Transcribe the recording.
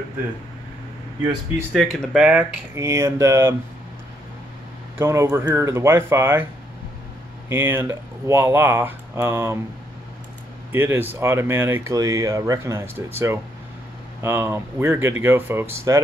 The USB stick in the back, and going over here to the Wi-Fi, and voila, it has automatically recognized it. So we're good to go, folks. That